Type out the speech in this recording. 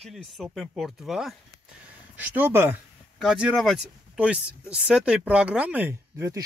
С OpenPort 2, чтобы кодировать, то есть с этой программой